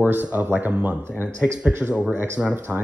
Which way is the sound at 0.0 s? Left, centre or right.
Right.